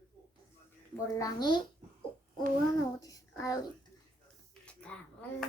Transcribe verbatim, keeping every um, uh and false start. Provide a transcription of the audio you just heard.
몰랑이. 오, 오 하나 어디 있어? 아, 여기 있다. 다음은.